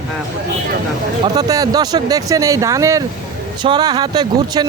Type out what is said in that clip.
হ্যাঁ, প্রতি বছর ধান কাটি। অর্থাৎ দর্শক দেখছেন এই ধানের ছড়া হাতে ঘুরছেন।